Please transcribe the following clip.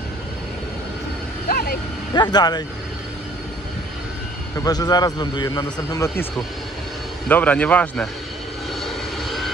Dalej. Jak dalej? Chyba że zaraz ląduję na następnym lotnisku. Dobra, nieważne.